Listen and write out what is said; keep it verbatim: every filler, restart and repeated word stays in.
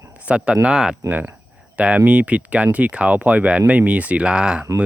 สัตนาถนะแต่มีผิดกันที่เขาพลอยแหวนไม่มีศิลา